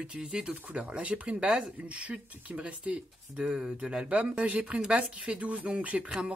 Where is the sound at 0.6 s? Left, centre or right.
Right.